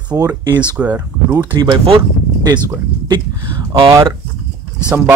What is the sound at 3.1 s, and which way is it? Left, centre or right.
Speech, right.